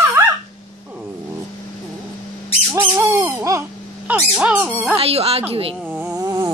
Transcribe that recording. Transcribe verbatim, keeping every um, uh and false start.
Are you arguing?